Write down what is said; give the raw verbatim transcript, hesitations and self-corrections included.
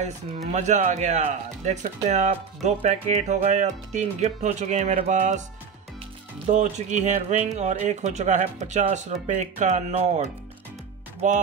मज़ा आ गया। देख सकते हैं आप, दो पैकेट हो गए और तीन गिफ्ट हो चुके हैं मेरे पास। दो हो चुकी हैं रिंग और एक हो चुका है पचास रुपए का नोट। वाह।